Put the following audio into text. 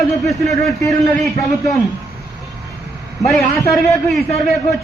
చూపిస్తున్నటువంటి తీరున్నది ప్రభుత్వం. మరి ఆ సర్వేకు ఈ సర్వేకు.